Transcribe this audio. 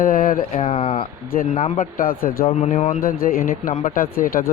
যে নাম্বারটা আছে, জন্ম নিবন্ধন যে ইউনিক নাম্বারটা আছে, এটা।